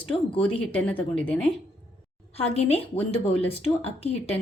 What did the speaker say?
ಗೋಧಿ ಹಿಟ್ಟನ್ನು ತಗೊಂಡಿದ್ದೇನೆ. ಹಾಗೆಯೇ ಒಂದು ಬೌಲಷ್ಟು ಅಕ್ಕಿ ಹಿಟ್ಟನ್ನು.